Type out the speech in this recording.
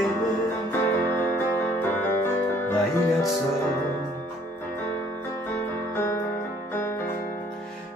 Na Ilha do Sol.